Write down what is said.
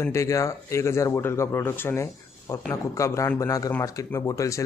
घंटे का 1000 बोतल का प्रोडक्शन है और अपना खुद का ब्रांड बनाकर मार्केट में बोतल सेल।